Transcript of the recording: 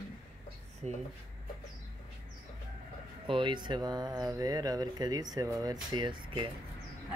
Sí. Hoy se va a ver qué dice, va a ver si es que.